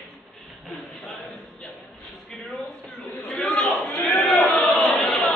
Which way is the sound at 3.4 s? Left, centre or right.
Centre.